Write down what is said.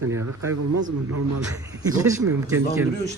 Ya kaybolmaz mı normal? İyileşmiyor mu kendi kendine? Hızlandırıyor işte.